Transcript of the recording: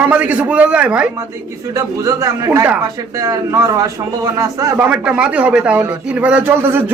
আমাদের কিছু বোঝা যায় ভাই? মাদি কিছুটা বোঝা যায়, আপনার কোনটা? ডান পাশেরটা নর হওয়ার সম্ভাবনা আছে, বামেরটা মাদি হবে। তাহলে তিন ফেদার চলতেছে।